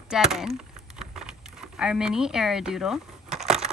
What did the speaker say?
Devin, our mini Aerodoodle.